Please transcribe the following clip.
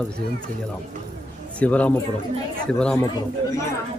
அபிஷேகம் செய்யலாம். சிவராமபுரம், சிவராமபுரம்.